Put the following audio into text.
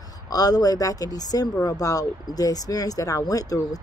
All the way back in December about the experience that I went through with